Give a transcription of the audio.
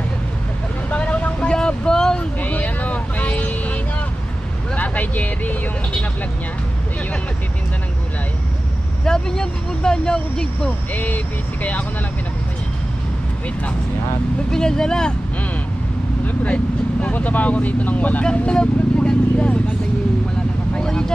Yabang. Kay ano, kay Tatay Jerry yung binablog niya. Yung nagtitinda ng gulay. Sabi niya pupunta niya ako dito. Eh, busy kaya ako na lang pinapunta niya. Wait lang. Ayan. May pinadala. Siyempre, pupunta ba ako rito ng wala? Pagka wala pupunta. Maganda yung wala na kakayahan.